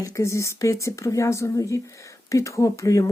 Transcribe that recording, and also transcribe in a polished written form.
Зі спиці пров'язаної, підхоплюємо.